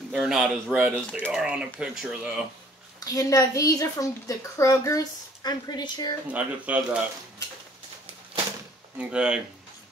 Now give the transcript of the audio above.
They're not as red as they are on the picture, though. And these are from the Kroger's, I'm pretty sure. I just said that. Okay.